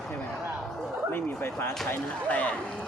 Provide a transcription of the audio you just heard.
ใช่ไหมครับไม่มีไฟฟ้าใช้นะฮะแต่